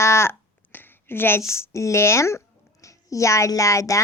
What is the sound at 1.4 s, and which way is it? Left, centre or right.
Speech, left.